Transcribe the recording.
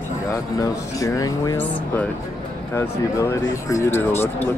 Got no steering wheel, but has the ability for you to look.